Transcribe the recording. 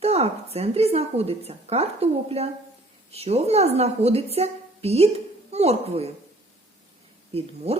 Так, в центрі знаходиться картопля. Що в нас знаходиться під морквою? Під морквою.